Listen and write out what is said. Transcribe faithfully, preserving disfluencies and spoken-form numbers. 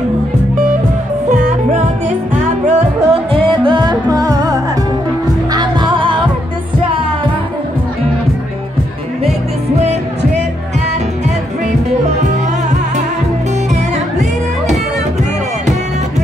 I brought this, I brought forevermore. I'm all out the straw. Make this sweat drip out of every pore. And I'm bleeding and I'm bleeding and I'm